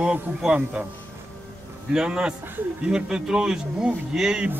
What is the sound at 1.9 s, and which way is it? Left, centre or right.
A man's voice, centre.